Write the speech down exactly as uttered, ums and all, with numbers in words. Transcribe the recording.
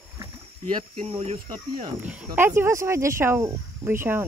E é porque não olhou os campeões. É se você vai deixar o bichão.